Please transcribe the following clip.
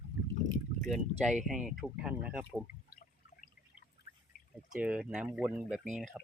เตือนใจให้ทุกท่านนะครับผม เจอน้ำวนแบบนี้นะครับ